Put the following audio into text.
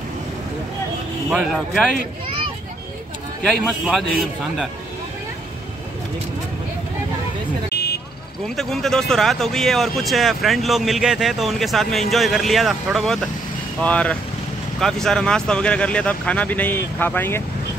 भाई साहब क्या ही मस्त स्वाद है, एकदम शानदार। घूमते घूमते दोस्तों रात हो गई है और कुछ फ्रेंड लोग मिल गए थे तो उनके साथ में एंजॉय कर लिया था थोड़ा बहुत और काफ़ी सारा नाश्ता वगैरह कर लिया था। अब खाना भी नहीं खा पाएंगे।